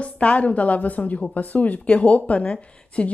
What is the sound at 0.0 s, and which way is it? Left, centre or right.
A woman's voice, left.